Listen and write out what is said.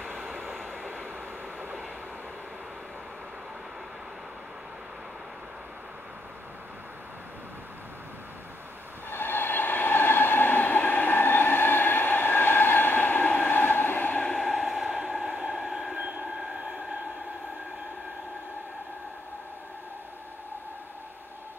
(no speech)